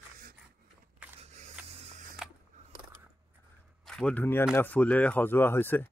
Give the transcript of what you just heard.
বহুত ধুনীয়া ধুনীয়া ফুলেৰে সজোৱা হৈছে।